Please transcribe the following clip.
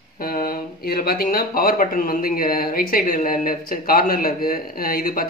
இதில் பார்த்தீங்கன்னா power button வந்து இங்கே ரைட் சைடு இல்லை லெஃப்ட் சைடு கார்னரில் இருக்குது. இது.